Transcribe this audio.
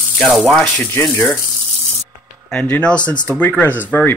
Gotta wash your ginger. And you know, since the wheatgrass is very